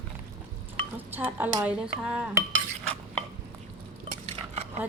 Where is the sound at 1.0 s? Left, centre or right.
Centre.